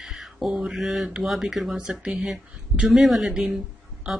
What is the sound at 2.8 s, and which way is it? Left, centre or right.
Speech, centre.